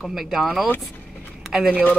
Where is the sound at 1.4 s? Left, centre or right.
Centre.